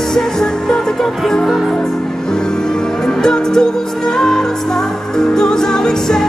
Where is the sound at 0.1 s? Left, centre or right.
Centre.